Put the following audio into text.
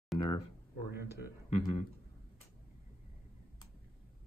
Nerve. Orient it. Mm-hmm.